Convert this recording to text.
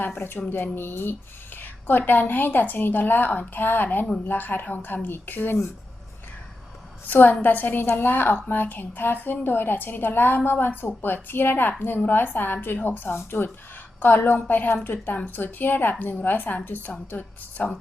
การประชุมเดือนนี้ กดดันให้ดัชนีดอลลาร์อ่อนค่าและหนุนราคาทองคำดีดขึ้น ส่วนดัชนีดอลลาร์ออกมาแข็งค่าขึ้นโดยดัชนีดอลลาร์เมื่อวันศุกร์เปิดที่ระดับ 103.62 จุด ก่อนลงไปทำจุดต่ำสุดที่ระดับ 103.2